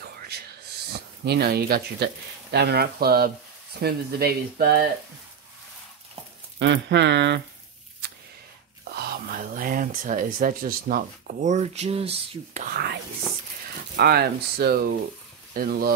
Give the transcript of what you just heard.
Gorgeous. You know, you got your Diamond Art Club, smooth as the baby's butt. Mm-hmm. Oh, my Lanta, is that just not gorgeous, you guys? I am so in love.